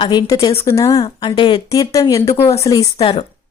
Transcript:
అవేంటో తెలుసుకుందామా? అంటే తీర్థం ఎందుకు అసలు ఇస్తారు?